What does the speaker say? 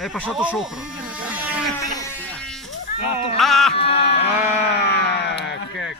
È passato sopra. Ah! Che